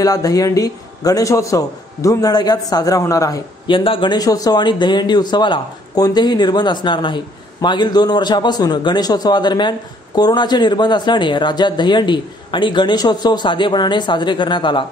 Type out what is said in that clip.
दहीहंडी गणेशोत्सव धूमधडाक्यात साजरा होणार आहे. यंदा गणेशोत्सव आणि दहीहंडी उत्सवाला कोणतेही निर्बंध असणार नाही. मागील 2 वर्षापासून गणेशोत्सवादरम्यान कोरोनाचे निर्बंध असल्याने राज्यात दहीहंडी आणि गणेशोत्सव साधेपणाने साजरे करण्यात आला.